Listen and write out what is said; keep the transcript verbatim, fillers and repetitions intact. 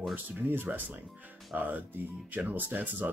Or Sudanese wrestling. Uh, the general stances are